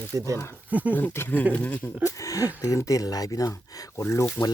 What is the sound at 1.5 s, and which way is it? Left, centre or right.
Speech, left.